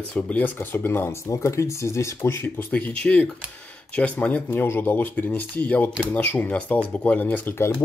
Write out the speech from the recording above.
Свой блеск, особенно анс. Но, как видите, здесь куча пустых ячеек. Часть монет мне уже удалось перенести. Я вот переношу, у меня осталось буквально несколько альбомов.